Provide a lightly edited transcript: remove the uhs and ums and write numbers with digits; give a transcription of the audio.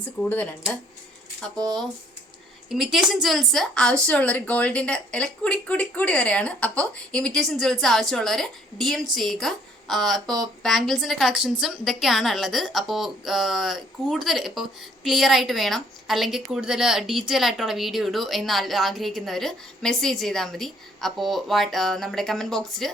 കൂടുതലുണ്ട്. അപ്പോൾ imitation jewels ആവശ്യമുള്ളവർ, ഗോൾഡിന്റെ വില കൂടി കൂടി കൂടി വരെയാണ്. അപ്പോൾ ഇമിറ്റേഷൻ ജ്വൽസ് ആവശ്യമുള്ളവർ DM ചെയ്യുക. അപ്പോൾ ബാംഗിൾസിന്റെ കളക്ഷൻസും ഇതൊക്കെയാണ് ഉള്ളത്. അപ്പോൾ കൂടുതൽ ഇപ്പോൾ ക്ലിയർ ആയിട്ട് വേണം, അല്ലെങ്കിൽ കൂടുതൽ ഡീറ്റെയിൽ ആയിട്ടുള്ള വീഡിയോ ഇടൂ എന്ന് ആഗ്രഹിക്കുന്നവർ മെസ്സേജ് ചെയ്താൽ മതി. അപ്പോൾ നമ്മുടെ കമൻറ്റ് ബോക്സിൽ.